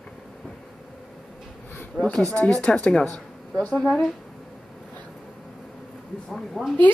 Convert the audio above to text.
Look, he's testing us. Throw something at it? He's